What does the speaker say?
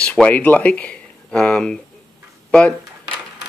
Suede-like, but